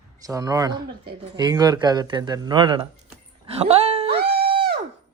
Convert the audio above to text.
So ನೋಡೋಣ ಹೆಂಗ್ work ಆಗುತ್ತೆ ಅಂತ ನೋಡೋಣ.